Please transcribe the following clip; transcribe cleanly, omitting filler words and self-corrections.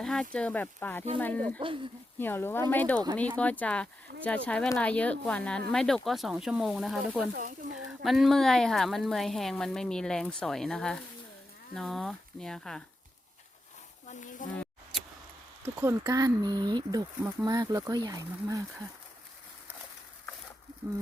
ถ้าเจอแบบป่าที่มัน เหี่ยวหรือว่าไม่ดกนี่ก็จะใช้เวลาเยอะกว่านั้น ไม่ดกก็2 ชั่วโมงนะคะ ทุกคน มันเมื่อยค่ะ มันเมื่อยแหงมันไม่มีแรงสอยนะคะ เนาะเนี่ยค่ะ วันนี้ก็ ทุกคนก้านนี้ดกมากๆ แล้วก็ใหญ่มากๆค่ะ